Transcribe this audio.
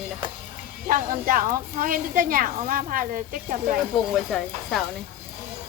ช่างอำเจ้าเฮาเห็นแต่จะหยางออกมาพาเลยจักจับเลย ไปปรุงไว้ใส่เสานี่